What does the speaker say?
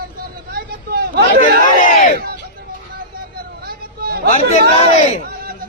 వర్ధిల్లాలి. వర్ధిల్లాలి.